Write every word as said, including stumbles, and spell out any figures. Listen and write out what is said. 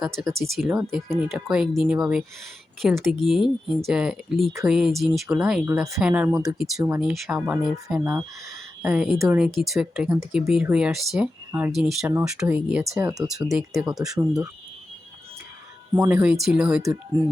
কাছাকাছি ছিল। দেখেন এটা কয়েকদিন এভাবে খেলতে গিয়েই যে লিক হয়ে এই জিনিসগুলা, এগুলা ফেনার মতো কিছু, মানে সাবানের ফেনা, এই ধরনের কিছু একটা এখান থেকে বের হয়ে আসছে আর জিনিসটা নষ্ট হয়ে গিয়েছে। অথচ দেখতে কত সুন্দর মনে হয়েছিল হয়তো।